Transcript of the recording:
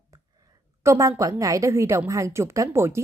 Công an Quảng Ngãi đã huy động hàng chục cán bộ chiến.